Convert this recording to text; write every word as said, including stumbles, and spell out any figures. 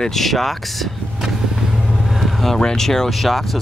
Shocks, uh, Ranchero shocks.